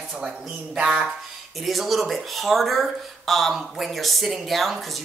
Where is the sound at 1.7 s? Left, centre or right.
Centre.